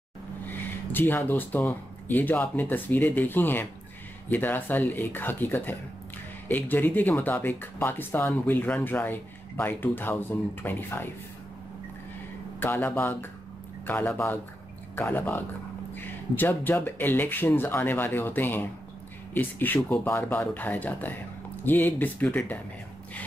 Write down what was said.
जी हाँ दोस्तों, ये जो आपने तस्वीरें देखी हैं ये दरअसल एक हकीकत है। एक जरीदे के मुताबिक Pakistan will run dry by 2025। Kalabagh, Kalabagh, Kalabagh. जब जब इलेक्शंस आने वाले होते हैं इस इशू को बार बार उठाया जाता है। ये एक डिस्प्यूटेड डैम है।